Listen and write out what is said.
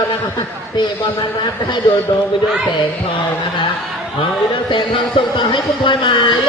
นะคะเตะบอลมารับได้โดยน้องวิเดอร์แสงทองนะคะน้องวิเดอร์แสงทองส่งต่อให้คุณพลอยหมาย